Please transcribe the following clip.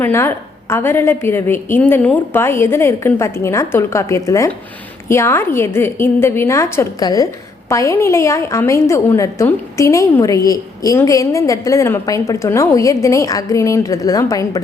அவரல பிறவே இந்த நூற்பா எதில் இருக்குன்னு பார்த்தீங்கன்னா தொல்காப்பியத்தில். யார் எது இந்த வினா சொற்கள் பயனிலையாய் அமைந்து உணர்த்தும் திணை முறையே. எந்தெந்த இடத்துல இதை நம்ம பயன்படுத்தோம்னா உயர்திணை அக்ரிணைன்றதுல தான் பயன்படுத்துவோம்.